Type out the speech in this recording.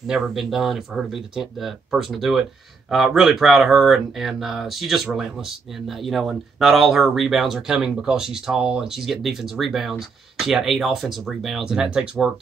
Never been done, and for her to be the person to do it, really proud of her. And she's just relentless. And you know, and not all her rebounds are coming because she's tall and she's getting defensive rebounds. She had 8 offensive rebounds, and that takes work.